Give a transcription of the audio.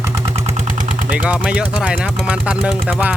นี่ก็ไม่เยอะเท่าไหร่นะครับ ประมาณตันหนึ่งแต่ว่า